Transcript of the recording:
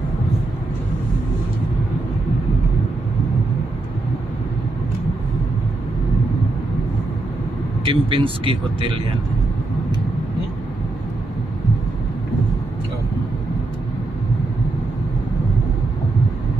Kempinski Hotel yan. Oh.